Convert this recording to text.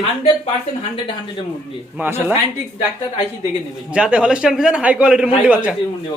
100% 100 100 মুন্ডি। মাশাআল্লাহ। Scientist doctor আইসি দেখে নেবে। যাতে Holstein Friesian high কোয়ালিটির মুন্ডি বাচ্চা।